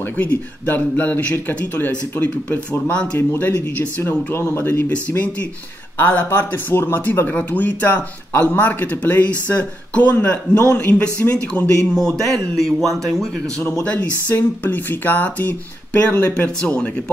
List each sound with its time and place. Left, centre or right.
0.2 s a man's voice: left; by 13.3 s centre
13.8 s speech: left